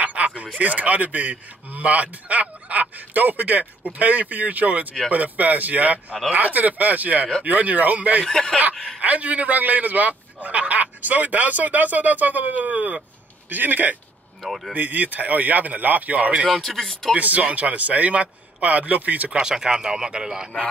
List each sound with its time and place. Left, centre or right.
0.0 s a sound: right
0.6 s a man's voice: right
8.3 s speech: centre
9.0 s a man's voice: right
13.5 s speech: right
14.4 s speech: centre
14.7 s speech: right
16.5 s speech: centre
17.2 s a man's voice: right
19.4 s speech: centre